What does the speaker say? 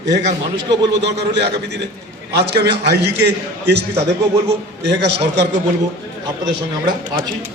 এখানকার মানুষকেও বলবো দরকার হলে আগামী দিনে। আজকে আমি আইজিকে, এসপি তাদেরকেও বলবো, এখানকার সরকারকেও বলবো, আপনাদের সঙ্গে আমরা আছি।